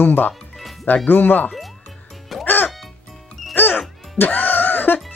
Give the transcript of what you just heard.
Goomba. That Goomba.